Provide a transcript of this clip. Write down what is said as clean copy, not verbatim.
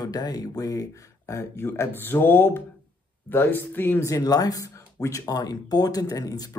Day where you absorb those themes in life which are important and inspirational.